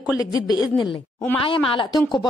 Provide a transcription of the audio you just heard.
كل جديد بإذن الله. ومعايا معلقتين كبار.